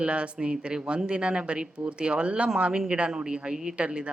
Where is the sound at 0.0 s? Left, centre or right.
Right.